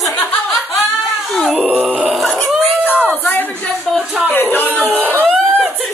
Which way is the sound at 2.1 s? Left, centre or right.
Centre.